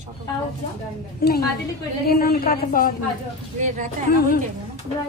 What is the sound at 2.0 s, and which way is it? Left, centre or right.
Speech, left.